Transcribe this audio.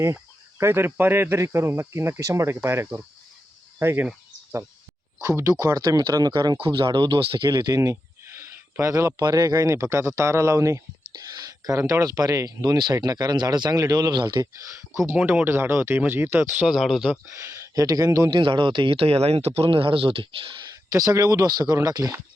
काहीतरी पर्याय तरी करू, नक्की नक्की 100% पर्याय करू, आहे की नाही? चल, खूप दुःख वाटतं मित्रांनो, कारण खूप झाडं उद्ध्वस्त केले त्यांनी. पण त्याला पर्याय काही नाही, फक्त आता तारा लावणे, कारण तेवढाच पर्याय आहे दोन्ही साईडनं. कारण झाडं चांगले डेव्हलप झाले, खूप मोठे मोठे झाडं होते. म्हणजे इथं सुद्धा झाड होतं, या ठिकाणी 2-3 झाडं होते, इथं या लाईन तर पूर्ण झाडच होते, ते सगळे उद्ध्वस्त करून टाकले.